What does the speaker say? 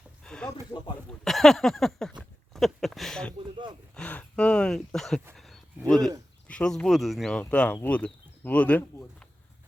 Це добрий хлопак буде. Так буде добре. Ой. Буде. Щось буде з нього, так, буде. Буде. Буде.